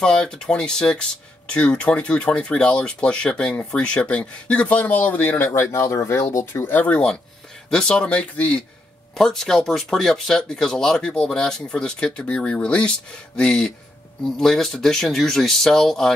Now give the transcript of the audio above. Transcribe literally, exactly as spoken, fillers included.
To twenty-six to twenty-two, twenty-three dollars plus shipping, free shipping. You can find them all over the internet right now. They're available to everyone. This ought to make the part scalpers pretty upset because a lot of people have been asking for this kit to be re-released. The latest editions usually sell on